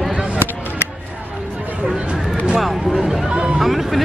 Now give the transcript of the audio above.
Well, I'm gonna finish.